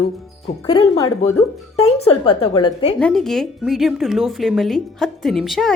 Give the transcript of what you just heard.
ಕುಕ್ಕರಲ್ಲಿ ಮಾಡ್ಬೋದು, ಟೈಮ್ ಸ್ವಲ್ಪ ತಗೊಳುತ್ತೆ. ನನಗೆ medium to low ಫ್ಲೇಮಲ್ಲಿ 10 ನಿಮಿಷ.